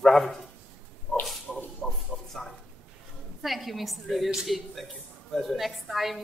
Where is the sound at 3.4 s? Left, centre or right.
Centre.